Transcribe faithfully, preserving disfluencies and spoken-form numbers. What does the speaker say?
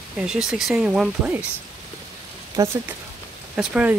Yeah, it's just like staying in one place. That's like, that's probably.